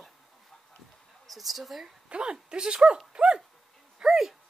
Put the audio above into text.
Is it still there? Come on, there's a squirrel. Come on, hurry.